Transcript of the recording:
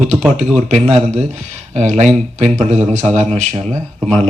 குத்துப்பாட்டுக்கு ஒரு பெண்ணாக இருந்து லைன் பெண் பண்ணுறது ரொம்ப சாதாரண விஷயம் இல்லை. ரொம்ப நல்லா.